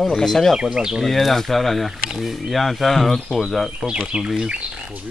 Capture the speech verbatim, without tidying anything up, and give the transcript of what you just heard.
Ono kad sam ja kod vas dolazio. I jedan šaran, ja. I jedan šaran otpo za koliko smo bili.